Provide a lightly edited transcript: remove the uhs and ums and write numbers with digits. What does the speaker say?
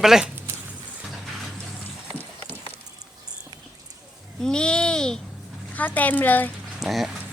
ไปเลย นี่ ข้าวเต็มเลย นะฮะ